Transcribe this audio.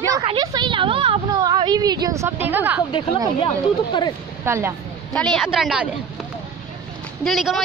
खाली सही लागो आपनो ये वीडियो सब देखेगा। सब देख लो भैया, तू तो कर। चल जा। चलिए अतरंडा दे जल्दी करो।